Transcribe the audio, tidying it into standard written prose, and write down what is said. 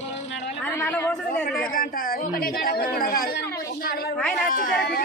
అది మళ్ళీ పోసుడు లేదు. ఆయన వచ్చి.